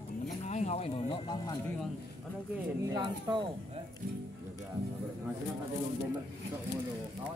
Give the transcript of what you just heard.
Meneng ae ngawake ndonok mang mandi mang. Ana kene. Ngilang to. Ya biasa, golek penghasilan kate lungguh medhok ngono.